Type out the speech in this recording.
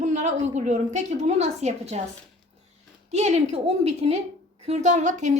Bunlara uyguluyorum. Peki bunu nasıl yapacağız? Diyelim ki un bitini kürdanla temizledik.